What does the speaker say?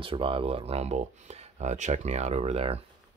Survival at Rumble. Check me out over there.